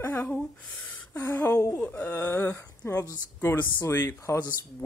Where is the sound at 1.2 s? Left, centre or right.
Left.